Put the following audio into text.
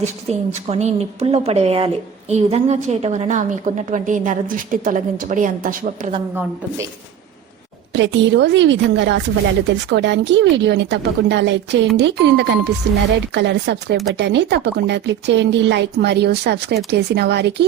దిష్టి తీయించుకొని నిప్పుల్లో పడివేయాలి. ఈ విధంగా చేయటం వలన మీకున్నటువంటి నరదృష్టి తొలగించబడి అంత శుభప్రదంగా ఉంటుంది. ప్రతిరోజు ఈ విధంగా రాశి ఫలాలు తెలుసుకోవడానికి వీడియోని తప్పకుండా లైక్ చేయండి. క్రింద కనిపిస్తున్న red colour subscribe button ని తప్పకుండా క్లిక్ చేయండి. లైక్ మరియు సబ్స్క్రైబ్ చేసిన వారికి.